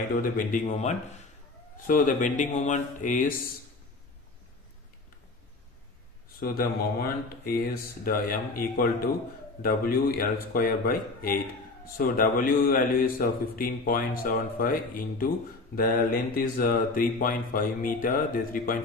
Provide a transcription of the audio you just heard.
Out the bending moment. So the bending moment is, so the moment is the M equal to WL square by 8. So W value is 15.75 into the length is 3.5 meter, the 3.